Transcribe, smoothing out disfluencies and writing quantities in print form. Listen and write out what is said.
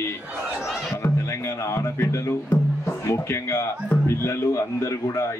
మన తెలంగాణ ఆడబిడ్డలు, ముఖ్యంగా పిల్లలు అందరూ కూడా.